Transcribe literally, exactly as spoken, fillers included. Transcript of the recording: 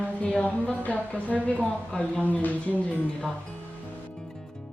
안녕하세요. 한밭대학교 설비공학과 이 학년 이진주입니다.